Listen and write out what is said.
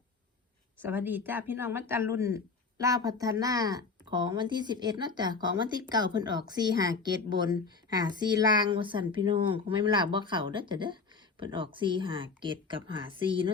สวัสดีจ้าพี่น้องมาจ้ารุ่นลาวพัฒนาของวันที่11เนาะจ้ะของวันที่9เพิ่นออก4 5 7บน54ล่างว่าสั่นพี่น้องคงไม่ลาบ่เข้าเด้อจ้ะเด้อเพิ่นออก4 5 7กับ54เนาะ